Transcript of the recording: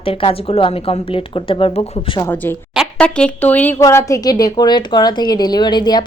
হাতের কাজগুলো আমি কমপ্লিট করতে পারবো খুব সহজেই। একটা কেক তৈরি করা থেকে, ডেকোরেট করা থেকে, ডেলিভারি দেওয়া।